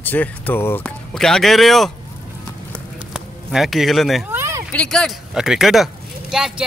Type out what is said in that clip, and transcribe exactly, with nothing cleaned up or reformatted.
जी तो वो क्या कह रहे हो? हैं, की खेलने? Cricket. Cricket. Catch.